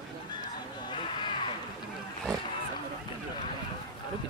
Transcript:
歩く。